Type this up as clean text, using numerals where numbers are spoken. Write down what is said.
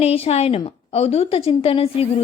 गणेशाय नमः. अवधूत चिंतन श्री गुरु.